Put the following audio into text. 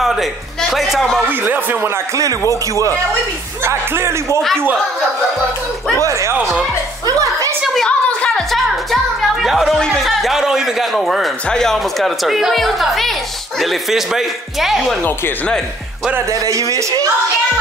All day. Clay talking about we left him when I clearly woke you up. Yeah, we be sleep. I clearly woke you up. Whatever. We went fishing. We almost caught a turtle. Tell them y'all. Y'all don't even got no worms. How y'all almost caught a turtle? We used the fish. The little fish bait? Yeah. You wasn't gonna catch nothing. What up, Daddy? You miss me?